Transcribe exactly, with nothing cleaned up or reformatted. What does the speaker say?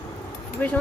বেশ।